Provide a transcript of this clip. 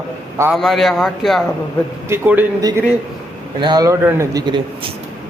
આ મારી આ ટીકોડીની દીકરી અને આ લોડરની દીકરી.